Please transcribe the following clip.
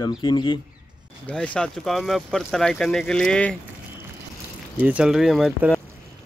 नमकीन की। गाइस आ चुका हूँ मैं ऊपर तराई करने के लिए। ये चल रही है हमारी तरह।